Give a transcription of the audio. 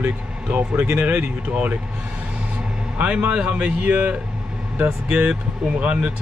drauf oder generell die Hydraulik. Einmal haben wir hier das gelb umrandete.